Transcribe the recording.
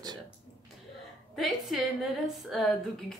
Դե ինչ, սիրելիներս, դուք։